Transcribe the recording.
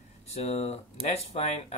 So let's find